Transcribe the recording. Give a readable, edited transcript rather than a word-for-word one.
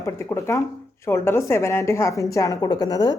പെടുത്തി കൊടുക്കാം. ഷോൾഡർ 7.5 ഇഞ്ചാണ് കൊടുക്കുന്നത്.